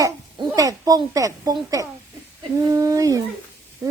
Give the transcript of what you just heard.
แตกโป้งแตกโป้งแตก เฮ้ย